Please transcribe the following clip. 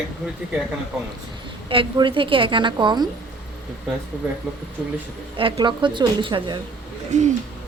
এক ভরি থেকে এক আনা কম আছে। এক ভরি থেকে এক আনা কম। প্রাইস পড়বে 1,40,000। 1,40,000।